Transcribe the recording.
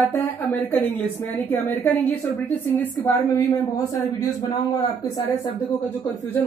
आता है American English में, यानी कि अमेरिकन इंग्लिश और ब्रिटिश इंग्लिश के बारे में भी मैं बहुत सारे वीडियोस बनाऊंगा और आपके सारे शब्दों का जो कंफ्यूजन।